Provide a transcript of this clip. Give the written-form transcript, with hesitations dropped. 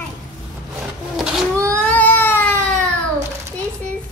Whoa! This is